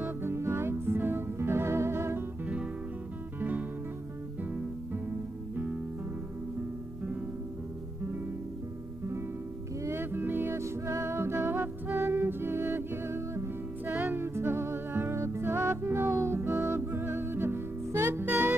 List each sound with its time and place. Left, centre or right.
0.0 s music: right
2.4 s music: centre
9.8 s music: right
10.5 s music: right
12.1 s music: right
13.8 s music: right
14.1 s music: right
15.1 s music: right
15.4 s music: right
18.2 s music: right